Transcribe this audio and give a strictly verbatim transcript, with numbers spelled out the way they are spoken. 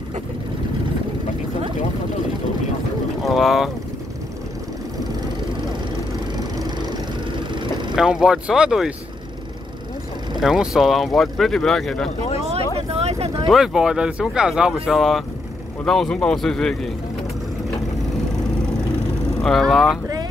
Olha lá, ó. É um bode só ou dois? É um só lá, um bode preto e branco ainda. Dois, é dois, é dois. Dois bodes, deve ser um casal, pessoal lá. Vou dar um zoom pra vocês verem aqui. Olha lá.